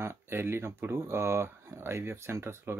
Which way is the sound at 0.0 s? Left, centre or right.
Right.